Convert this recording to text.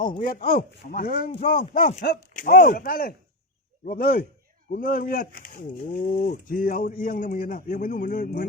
เอาเวียดเอาหนึ่งสองสาม เอา ได้เลย รวบเลยกลุ่มเลยเวียดโอ้โหเชียวเอียงนะเวียดนะเอียงไปนู่นเหมือน